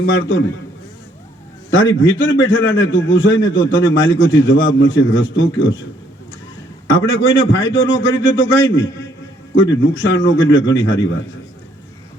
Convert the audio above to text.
મારતો નહીં. તારી ભીતર બેઠેલાને તું પૂછાય ને તો તને માલિકોથી જવાબ મળશે કે રસ્તો કયો છે. આપણે કોઈને ફાયદો ન કરી દે તો કાંઈ નહીં, કોઈને નુકસાન ન કરી એટલે ઘણી સારી વાત છે.